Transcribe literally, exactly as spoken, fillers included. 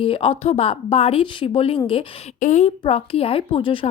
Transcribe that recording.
অথবা বাড়ির শিবলিঙ্গে এই প্রক্রিয়ায় পুজো।